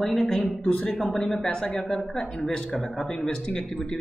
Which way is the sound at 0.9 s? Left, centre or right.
Centre.